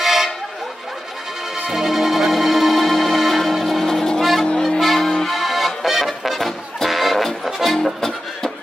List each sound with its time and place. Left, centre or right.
0.0 s vehicle horn: centre
1.7 s music: centre
3.8 s vehicle: centre
4.2 s music: centre